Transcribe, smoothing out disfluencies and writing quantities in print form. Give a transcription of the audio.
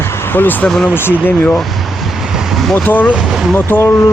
Polis de buna bir şey demiyor. Motorlu.